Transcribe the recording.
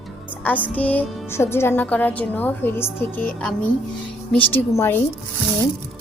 আজকে সবজি রান্না করার জন্য ফ্রিজ থেকে আমি মিষ্টি কুমারী নিয়ে।